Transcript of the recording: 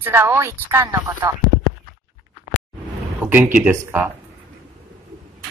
が多い期間のこと。お元気ですか。